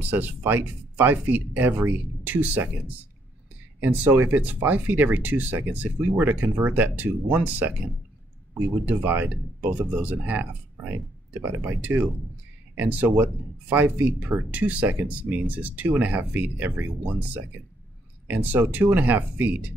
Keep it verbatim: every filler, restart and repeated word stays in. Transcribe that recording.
Says five, five feet every two seconds. And so if it's five feet every two seconds, if we were to convert that to one second, we would divide both of those in half, right? Divide it by two. And so what five feet per two seconds means is two and a half feet every one second. And so two and a half feet.